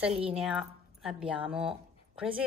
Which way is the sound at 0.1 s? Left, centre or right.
Centre.